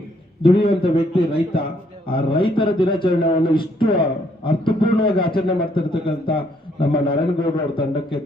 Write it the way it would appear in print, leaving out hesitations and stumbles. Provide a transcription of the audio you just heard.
ದುಡಿಯುವಂತ ವ್ಯಕ್ತಿ ರೈತ. ಆ ರೈತರ ದಿನಾಚರಣೆಯನ್ನು ಇಷ್ಟು ಅರ್ಥಪೂರ್ಣವಾಗಿ ಆಚರಣೆ ಮಾಡ್ತಿರ್ತಕ್ಕಂಥ ನಮ್ಮ ನಾರಾಯಣಗೌಡರ ಅವ್ರ ತಂಡಕ್ಕೆ.